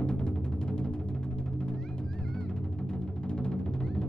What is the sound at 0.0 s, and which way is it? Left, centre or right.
Music, left.